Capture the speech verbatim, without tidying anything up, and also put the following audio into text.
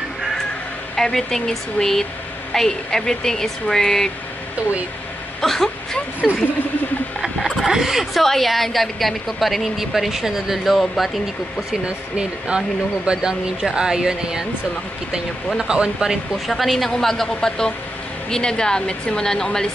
Everything is wait. Ay, everything is worth to wait. So, ayan, gamit-gamit ko pa rin. Hindi pa rin siya nalolobat. Hindi ko po sinus, nil, uh, hinuhubad ang Ninja Iron. Ayan, so makikita nyo po. Naka-on pa rin po siya. Kaninang umaga ko pa to ginagamit. Simula nung umalis.